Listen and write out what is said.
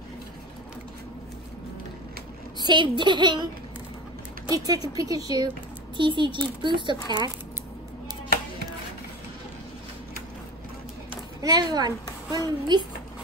Same thing. Detective Pikachu TCG Booster Pack. And everyone, when we